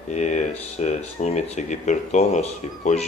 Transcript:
И снимется гипертонус, и позже.